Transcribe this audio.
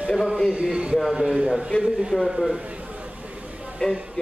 En van Evie gaan wij naar Kevin de Kuiper en.